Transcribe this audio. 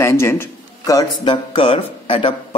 Tangent cuts the curve at a